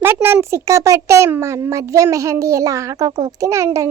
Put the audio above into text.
But ನಾನು ಸಿಕ್ಕಾಪಟ್ಟೆ ಮದುವೆ ಮೆಹಂದಿ ಎಲ್ಲ ಹಾಕೋಕೆ ಹೋಗ್ತೀನಿ. ಆ್ಯಂಡ್.